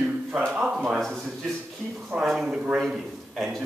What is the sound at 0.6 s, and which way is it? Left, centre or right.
Speech, centre.